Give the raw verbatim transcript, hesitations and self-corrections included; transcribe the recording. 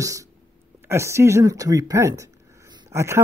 A season to repent, a time.